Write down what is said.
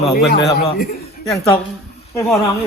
น้องเพิ่นเลยครับเนาะยังตอกไม่พอน้อง